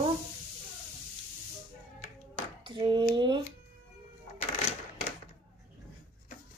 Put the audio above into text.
3.